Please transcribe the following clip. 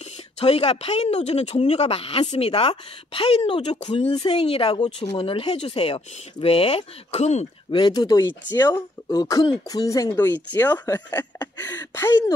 저희가 파인로즈는 종류가 많습니다. 파인로즈 군생이라고 주문을 해주세요. 왜? 금 외두도 있지요. 금 군생도 있지요. 파인.